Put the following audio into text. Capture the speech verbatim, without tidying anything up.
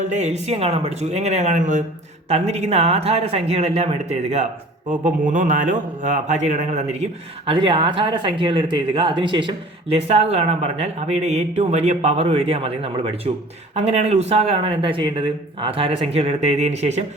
L C M കാണാൻ പഠിച്ചു. എങ്ങനെയാണ് കാണുന്നത്? തന്നിരിക്കുന്ന ആധാര സംഖ്യകളെല്ലാം എടുത്തെഴുതുക. ഇപ്പോൾ ഇപ്പോൾ മൂന്നോ നാലോ അഭാജ്യ ഘടകങ്ങൾ തന്നിരിക്കും. അതിലെ ആധാര സംഖ്യകൾ എടുത്ത് എഴുതുക. അതിനുശേഷം ലസാഗു കാണാൻ പറഞ്ഞാൽ അവയുടെ ഏറ്റവും വലിയ പവർ എഴുതിയാൽ മതി എന്ന് നമ്മൾ പഠിച്ചു. അങ്ങനെയാണെങ്കിൽ ഉസാഗു കാണാൻ എന്താ ചെയ്യേണ്ടത്? ആധാര സംഖ്യകൾ എടുത്ത് എഴുതിയതിന് ശേഷം.